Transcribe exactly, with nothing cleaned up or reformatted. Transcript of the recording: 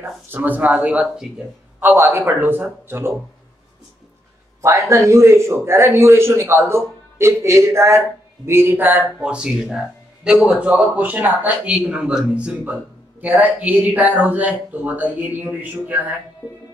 समझ में आ गई बात, ठीक है। अब आगे पढ़ लो सर, चलो। Find the new ratio, कह रहा है न्यू रेशियो निकाल दो if A retire, B retire और सी रिटायर। देखो बच्चों, अगर क्वेश्चन आता है एक नंबर में, सिंपल, कह रहा है ए रिटायर हो जाए तो बताइए न्यू रेशियो क्या है।